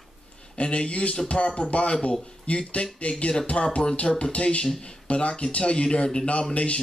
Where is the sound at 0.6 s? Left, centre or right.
Left.